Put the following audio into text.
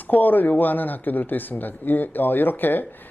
스코어를 요구하는 학교들도 있습니다. 이렇게.